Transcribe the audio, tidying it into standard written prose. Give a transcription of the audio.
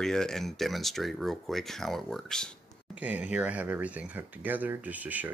And demonstrate real quick how it works. Okay, and here I have everything hooked together just to show